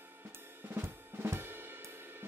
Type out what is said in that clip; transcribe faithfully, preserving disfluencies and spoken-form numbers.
(no speech)